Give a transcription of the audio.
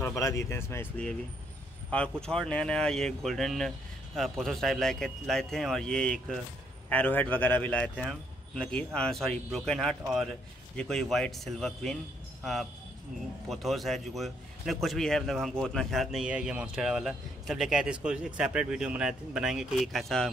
थोड़ा बड़ा दिए थे इसमें इसलिए भी। और कुछ और नया नया ये golden pothos type लाए थे, और ये एक एरोहेड वगैरह भी लाए थे हम, मतलब कि sorry broken heart, और ये कोई white silver queen pothos है जो कोई मतलब कुछ भी है, मतलब हमको उतना ख्याल नहीं है। ये मॉन्स्टेरा वाला सब लेके आए थे, इसको एक सेपरेट वीडियो बनाएंगे कि कैसा।